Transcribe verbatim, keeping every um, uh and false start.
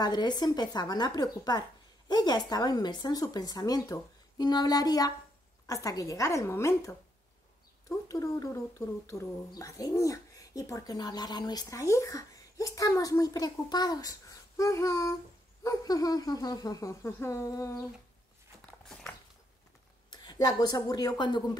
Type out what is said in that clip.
Padres se empezaban a preocupar. Ella estaba inmersa en su pensamiento y no hablaría hasta que llegara el momento. Madre mía, ¿y por qué no hablará nuestra hija? Estamos muy preocupados. La cosa ocurrió cuando cumplió